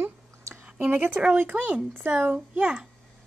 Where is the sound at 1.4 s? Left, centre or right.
Right.